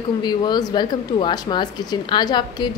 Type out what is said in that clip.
Viewers, welcome to Aashma's kitchen. आज आपके